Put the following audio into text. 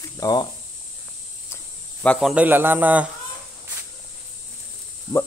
Đó. Và còn đây là lan.